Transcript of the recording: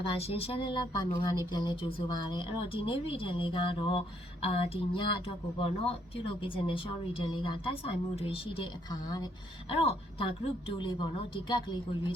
ပါရှင် Channel Lab ပိုင်မွန်ကနေပြန်လဲကြိုဆိုပါရစေ။အဲ့တော့ဒီနေ့ reading လေးကတော့ဒီညအတွက်ကိုပေါ့နော်ပြုလုပ်ပေးခြင်းတဲ့ short reading လေးကတိုက်ဆိုင်မှုတွေရှိတဲ့အခါတဲ့။အဲ့တော့ဒါ group 2လေးပေါ့နော်ဒီကတ်ကလေးကိုရွေး